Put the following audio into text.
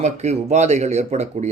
நமக்கு உபாதைகள் ஏற்படக்கூடிய.